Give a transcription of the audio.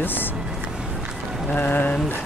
And